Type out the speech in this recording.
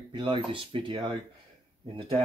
Below this video in the